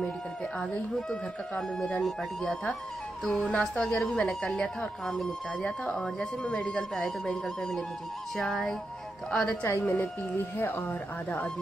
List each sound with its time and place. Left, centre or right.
2.0 s speech: centre
3.3 s speech: centre
3.9 s speech: centre
5.6 s speech: centre
9.6 s a woman's voice: left